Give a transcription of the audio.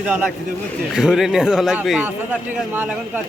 যাওয়া লাগছে, বুঝছিস? ঘুরে নিয়ে যাওয়া লাগবে। 5,000 টাকার মাল এখন।